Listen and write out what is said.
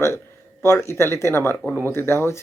পর ইতালিতে নামার অনুমতি দেওয়া হয়েছে।